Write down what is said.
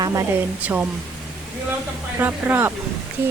มาเดินชม รอบๆที่